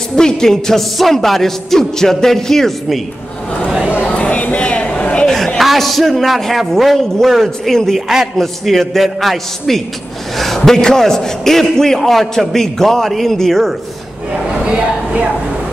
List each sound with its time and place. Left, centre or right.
0.1 s a man's voice: centre
4.0 s chatter: left
5.2 s chatter: centre
5.6 s a man's voice: centre